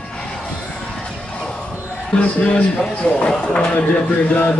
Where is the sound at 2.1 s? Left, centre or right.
Left.